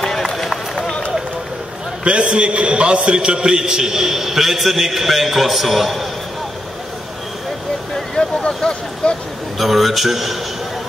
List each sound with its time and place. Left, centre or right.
0.0 s run: centre
2.0 s a man's voice: right; by 6.0 s centre
7.9 s a sound: centre
9.6 s a man's voice: centre